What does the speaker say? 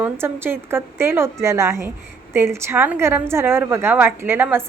2 चमचे इतकं तेल ओतलेलं आहे. तेल छान गरम झाल्यावर बघा वाटलेला मसाला.